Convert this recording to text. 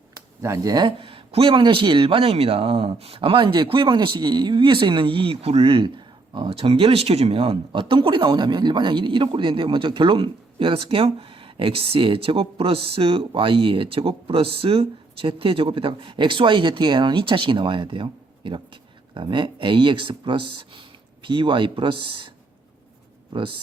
자, 이제 구의 방정식의 일반형입니다. 아마 이제 구의 방정식이 위에서 있는 이 구를 전개를 시켜주면 어떤 꼴이 나오냐면 일반형 이런 꼴이 되는데요. 먼저 결론 여기다 쓸게요. x의 제곱 플러스 y의 제곱 플러스 z의 제곱에다가 x, y, z에 나오는 2차식이 나와야 돼요. 이렇게. 그 다음에 ax 플러스 by 플러스.